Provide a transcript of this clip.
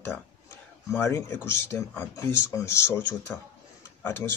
Marine ecosystems are based on saltwater.